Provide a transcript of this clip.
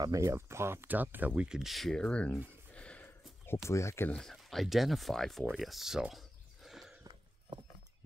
May have popped up that we could share, and hopefully I can identify for you. So.